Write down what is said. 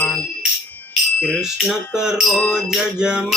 कृष्ण करो जजमान.